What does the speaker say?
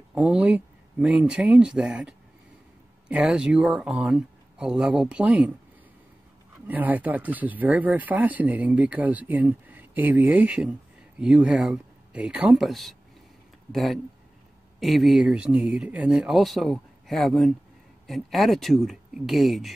Only maintains that as you are on a level plane. And I thought this is very, very fascinating because in aviation you have a compass that aviators need, and they also have an attitude gauge.